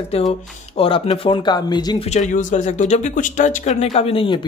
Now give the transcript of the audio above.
सकते हो और अपने फ़ोन का amazing feature use कर सकते हो, जबकि कुछ टच करने का भी नहीं है।